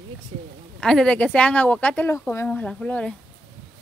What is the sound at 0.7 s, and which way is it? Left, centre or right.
Speech, centre.